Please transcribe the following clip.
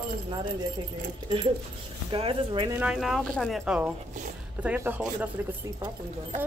It's not in there, KK. Guys, it's raining right now. Katanya, oh. But I have to hold it up so they can see properly though.